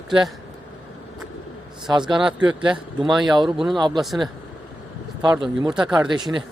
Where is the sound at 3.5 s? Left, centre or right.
Centre.